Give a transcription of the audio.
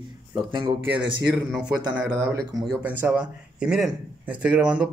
Lo tengo que decir, no fue tan agradable como yo pensaba. Y miren, estoy grabando.